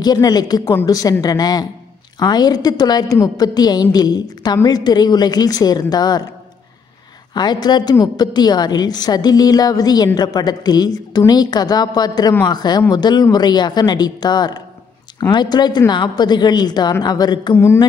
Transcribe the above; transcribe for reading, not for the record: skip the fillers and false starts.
உயர்நிலைக்கு கொண்டு சென்றன. 1935இல் தமிழ் திரையுலகில் சேர்ந்தார். 1936இல் சதிலீலாவதி என்ற படத்தில் துணை கதாபாத்திரமாக முதல் முறையாக நடித்தார். 1940களில் தான் அவருக்கு முன்னணி.